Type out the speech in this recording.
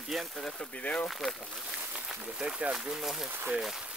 Pendiente de estos videos, pues yo sé que algunos.